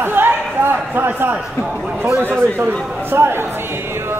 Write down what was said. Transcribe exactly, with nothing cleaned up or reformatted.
Sai, sai, sai. Sorry, sorry, sorry. Sai.